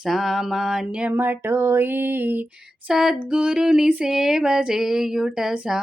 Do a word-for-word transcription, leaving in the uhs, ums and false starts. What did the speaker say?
సామాన్యమటోయి, సద్గురుని సేవ చేయుట.